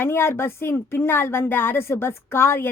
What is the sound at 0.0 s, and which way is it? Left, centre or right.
A woman's voice, left.